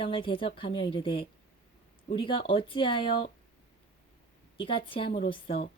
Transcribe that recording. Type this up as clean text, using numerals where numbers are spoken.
대적하며 이르되 우리가 어찌하여 이같이 함으로써.